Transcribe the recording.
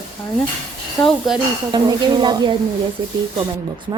અને સર્વ કરી શકો. તમને કેવી લાગી આજની રેસીપી, કોમેન્ટ બોક્સમાં.